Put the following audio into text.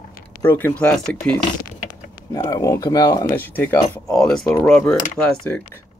Broken plastic piece. Now it won't come out unless you take off all this little rubber and plastic.